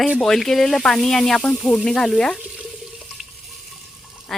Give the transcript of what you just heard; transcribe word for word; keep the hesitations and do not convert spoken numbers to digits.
हे बॉईल केलेलं पाणी आणि आपण फोडणी घालूया.